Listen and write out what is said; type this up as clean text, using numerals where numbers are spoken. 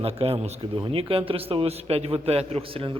На КМовській двигуні КМ385 ВТ трьохциліндровий.